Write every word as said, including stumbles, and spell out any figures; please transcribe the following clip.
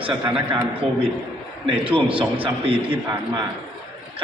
สถานการณ์โควิดในช่วง สองสาม ปีที่ผ่านมา